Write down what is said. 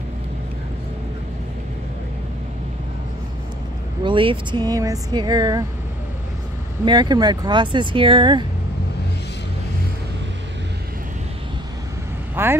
Relief team is here. American Red Cross is here. I